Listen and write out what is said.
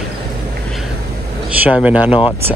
Shomenanot.